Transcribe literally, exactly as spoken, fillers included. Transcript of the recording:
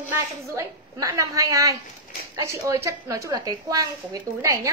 Ba trăm rưỡi, mã năm hai hai. Các chị ơi, chất nói chung là cái quang của cái túi này nhá.